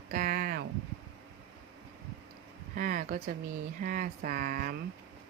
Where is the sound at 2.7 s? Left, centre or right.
Right.